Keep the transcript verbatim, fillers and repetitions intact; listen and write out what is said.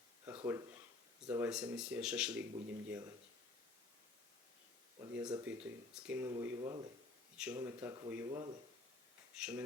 Хохоль, сдавайся, мы с тебя шашлык будем делать. От я запитую, з ким ми воювали і чого ми так воювали, що ми